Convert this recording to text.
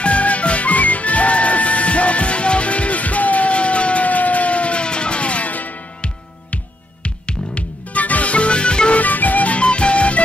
¡Eso, Bellavista!